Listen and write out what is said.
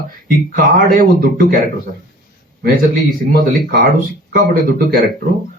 ಈ ಕಾಡೇ ಒಂದು ದೊಡ್ಡ character sir. Majorly ಈ ಸಿನಿಮಾದಲ್ಲಿ ಕಾಡು ಸಿಕ್ಕಾಪಟ್ಟೆ ದೊಡ್ಡ ಕ್ಯಾರೆಕ್ಟರ್.